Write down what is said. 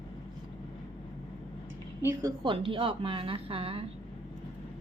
นี่คือขนที่ออกมานะคะ